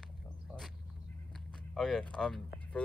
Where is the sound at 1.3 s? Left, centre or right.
Centre.